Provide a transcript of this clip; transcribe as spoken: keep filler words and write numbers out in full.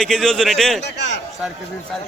KG ওজন এটা? চার কেজি। চার।